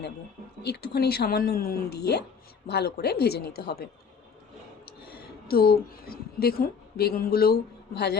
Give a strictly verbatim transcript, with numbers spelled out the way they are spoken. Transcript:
নেব। একটুখানি সামান্য নুন দিয়ে ভালো করে ভেজে নিতে হবে। তো দেখুন, বেগুনগুলোও ভাজা।